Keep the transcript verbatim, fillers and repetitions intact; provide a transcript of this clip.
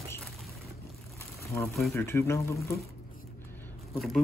You wanna play with your tube now, little boo? Little boo.